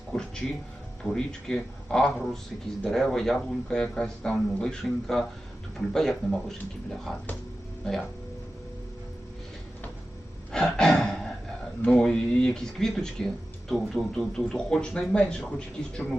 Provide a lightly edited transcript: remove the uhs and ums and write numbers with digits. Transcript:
Корчі, порічки, агрус, якісь дерева, яблунька якась там, вишенька. То полюбе, як нема вишеньки біля хати. Ну як? Ну і якісь квіточки, то хоч найменше, хоч якісь чорно.